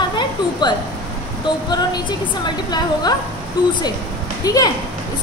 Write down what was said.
आता है 2 पर, तो ऊपर और नीचे किससे मल्टीप्लाई होगा, 2 से, ठीक है।